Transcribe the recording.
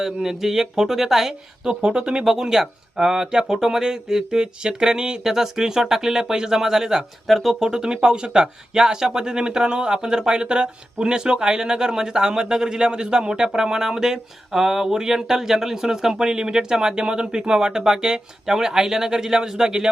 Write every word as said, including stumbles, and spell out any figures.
जे एक फोटो देत आहे तो फोटो तुम्ही बघून घ्या. त्या फोटोमध्ये ते, ते शेतकऱ्यांनी त्याचा स्क्रीनशॉट टाकलेला आहे पैसे जमा झाल्याचा, तर तो फोटो तुम्ही पाहू शकता. या अशा पद्धतीने मित्रांनो आपण जर पाहिलं तर पुण्यश्लोक अहिल्यानगर म्हणजेच अहमदनगर जिल्ह्यामध्ये सुद्धा मोठ्या प्रमाणामध्ये oriental general insurance company लिमिटेडच्या माध्यमातून पीक विमा वाटप बाकी आहे. त्यामुळे अहिल्यानगर जिल्ह्यामध्ये सुद्धा गेल्या.